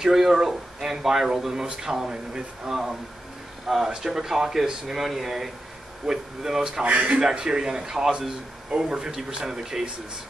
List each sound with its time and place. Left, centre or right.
0.0 s speech: centre
6.8 s a man's voice: right
7.2 s speech: centre